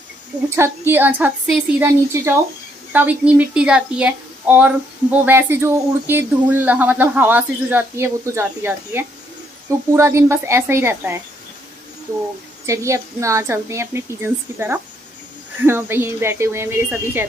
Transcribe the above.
छत से सीधा नीचे जाओ तब इतनी मिट्टी जाती है, और वो वैसे जो उड़ के धूल मतलब हवा से जो जाती है वो तो जाती जाती है। तो पूरा दिन बस ऐसा ही रहता है। तो चलिए अपना चलते हैं अपने पिजन्स की तरफ। वहीं बैठे हुए हैं मेरे सभी।